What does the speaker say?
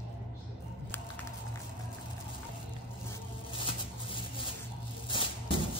(no speech)